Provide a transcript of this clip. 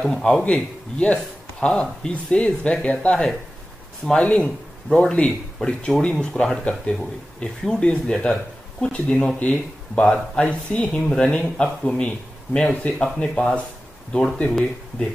तुम आओगे? यस, हाँ, he says, वह कहता है, स्माइलिंग ब्रॉडली, बड़ी चौड़ी मुस्कुराहट करते हुए। A few days later, कुछ दिनों के बाद, I see him running up to me, मैं उसे अपने पास दौड़ते हुए देखता।